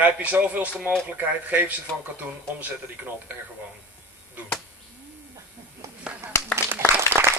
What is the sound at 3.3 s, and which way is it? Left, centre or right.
Speech, right.